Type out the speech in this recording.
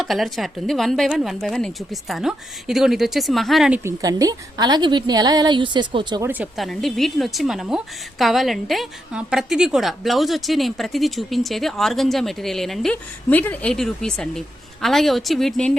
Colour chart ఉంది. One by one, one by one నేను చూపిస్తాను. ఇదిగోండి, ఇది వచ్చేసి మహారాణి పింక్ అండి. అలాగే వీటిని ఎలా ఎలా యూస్ చేసుకోవచ్చో కూడా చెప్తానండి. వీటిని వచ్చి మనము కావాలంటే ప్రతిదీ కూడా బ్లౌజ్ వచ్చి నేను ప్రతిదీ చూపించేది ఆర్గంజా మెటీరియల్ ఏనండి. మీటర్ 80 రూపీస్ అండి. అలాగే వచ్చి వీటిని.